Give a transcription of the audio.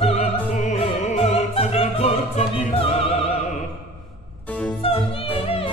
Gran forza mia.